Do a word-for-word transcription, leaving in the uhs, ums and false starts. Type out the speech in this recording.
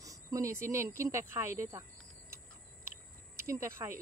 มื้อนี้สิเน้นกินแต่ไข่เด้อจ้ะ กินแต่ไข่